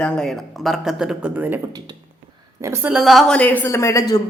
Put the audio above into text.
കഴിയണം, ബർക്കത്തെടുക്കുന്നതിനെ പറ്റിയിട്ട്. നബി സല്ലല്ലാഹു അലൈഹി വസല്ലമയുടെ ജുബ്ബ.